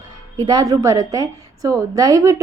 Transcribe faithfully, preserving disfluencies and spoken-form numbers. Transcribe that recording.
ಇದಾದರೂ ಬರುತ್ತೆ. ಸೊ ದಯವಿಟ್ಟು.